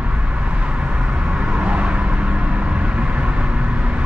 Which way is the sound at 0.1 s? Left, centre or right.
Right.